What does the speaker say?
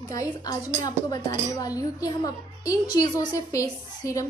Guys आज मैं आपको बताने वाली हूँ कि हम इन चीज़ों से फेस सीरम।